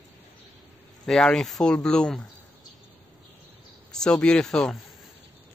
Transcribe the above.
They are in full bloom. So beautiful.